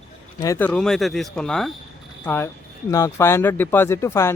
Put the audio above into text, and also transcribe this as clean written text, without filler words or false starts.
నేనైతే రూమ్ అయితే తీసుకున్నా. నాకు 500 డిపాజిట్, 500.